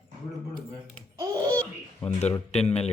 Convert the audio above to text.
ಬಿಡು ಬಿಡು, ಬೇಡ. ಒಂದು ರೊಟ್ಟಿನ ಮೇಲೆ.